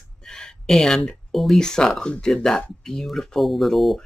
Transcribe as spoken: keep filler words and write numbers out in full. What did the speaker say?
And Lisa, who did that beautiful little